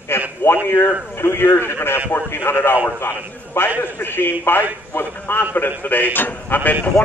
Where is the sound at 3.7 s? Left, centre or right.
Left.